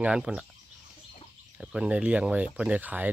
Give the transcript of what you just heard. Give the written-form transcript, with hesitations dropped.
งานเพิ่นล่ะ ให้เพิ่นได้เลี้ยงไว้ เพิ่นได้ขาย